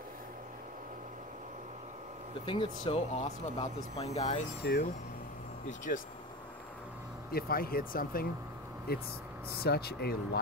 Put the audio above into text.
The thing that's so awesome about this plane, guys, too, is just if I hit something, it's such a